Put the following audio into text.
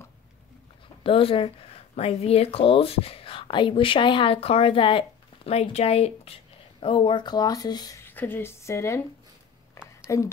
Those are my vehicles. I wish I had a car that my giant Warcolossus could just sit in and